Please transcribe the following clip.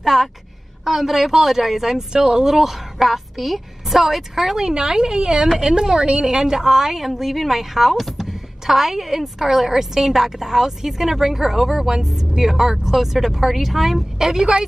Back, but I apologize, I'm still a little raspy. So it's currently 9 a.m. in the morning and I am leaving my house. Ty and Scarlett are staying back at the house. He's gonna bring her over once we are closer to party time. If you guys